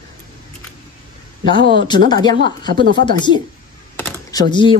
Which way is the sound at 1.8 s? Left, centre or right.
Centre.